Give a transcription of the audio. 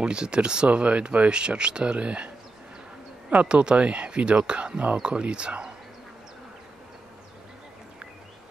Ulicy Tyrsowej 24, a tutaj widok na okolicę.